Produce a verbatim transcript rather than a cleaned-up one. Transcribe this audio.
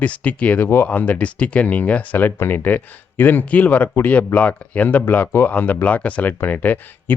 District எதுவோ அந்த டிஸ்ட்ரிக்டை நீங்கள் செலக்ட் பண்ணிவிட்டு, இதன் கீழ் வரக்கூடிய பிளாக் எந்த பிளாக்கோ அந்த பிளாக்கை செலக்ட் பண்ணிவிட்டு.